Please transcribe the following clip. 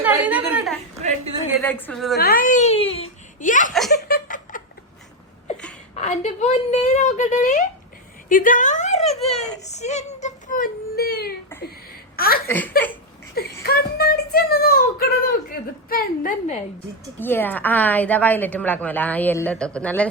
എന്റെ പൊന്നെ നോക്കട്ടെ, ഇതാരത്? എന്റെ പൊന്നെ, കണ്ണാടി ചെന്ന് നോക്കണ നോക്ക്, ഇത് പെണ്ണന്നെ. ആ, ഇതാ വയലറ്റും ബ്ലാക്കും അല്ല, ആ യെല്ലോ ടോപ്പ് നല്ല.